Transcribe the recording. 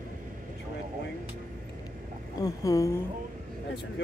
Red wing. Mm-hmm. That's